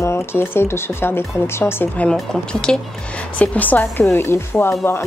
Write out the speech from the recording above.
Qui essaie de se faire des connexions, c'est vraiment compliqué. C'est pour ça qu'il faut avoir un